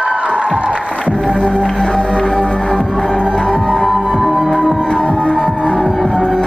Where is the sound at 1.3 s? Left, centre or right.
Left.